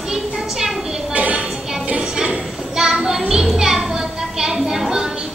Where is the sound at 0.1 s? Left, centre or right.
Centre.